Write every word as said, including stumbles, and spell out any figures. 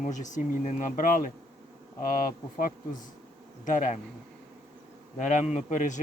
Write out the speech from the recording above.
Може, сім'ї не набрали, а по факту даремно. Даремно пережили.